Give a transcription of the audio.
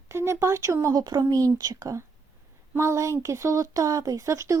Ти не бачив мого промінчика? Маленький, золотавий, завжди.